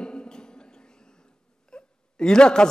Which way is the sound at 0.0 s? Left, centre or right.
Left.